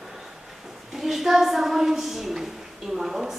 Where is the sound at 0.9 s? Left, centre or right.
Centre.